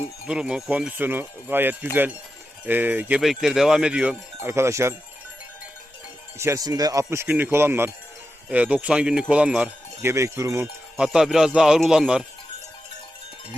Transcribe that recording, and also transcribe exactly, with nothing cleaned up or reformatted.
Durumu, kondisyonu gayet güzel. E, gebelikleri devam ediyor arkadaşlar. İçerisinde altmış günlük olan var, e, doksan günlük olan var gebelik durumu. Hatta biraz daha ağır olan var.